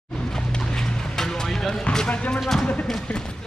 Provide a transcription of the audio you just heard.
Dalawa kayo dyan.